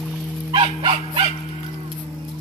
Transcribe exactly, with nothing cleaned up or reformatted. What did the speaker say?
(no speech)